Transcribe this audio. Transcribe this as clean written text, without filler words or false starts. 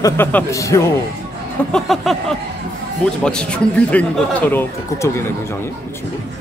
귀여워. 뭐지, 마치 준비된 것처럼 적극적이네 굉장히 이 친구.